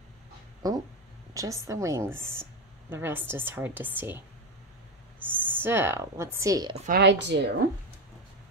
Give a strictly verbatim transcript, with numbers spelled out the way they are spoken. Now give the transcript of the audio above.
Oh, just the wings. The rest is hard to see. So let's see if I do.